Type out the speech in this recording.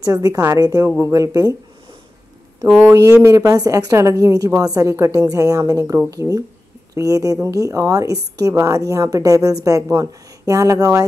दिखा रहे थे वो गूगल पे। तो ये मेरे पास एक्स्ट्रा लगी हुई थी, बहुत सारी कटिंग्स हैं यहाँ मैंने ग्रो की हुई, तो ये दे दूँगी। और इसके बाद यहाँ पे डेविल्स बैकबोन यहाँ लगा हुआ है।